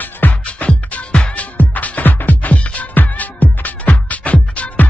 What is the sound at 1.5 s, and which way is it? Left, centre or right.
Music, left.